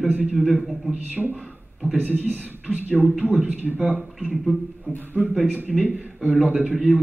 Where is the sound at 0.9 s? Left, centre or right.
Right.